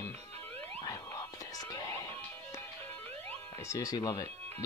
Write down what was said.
I love this game. I seriously love it.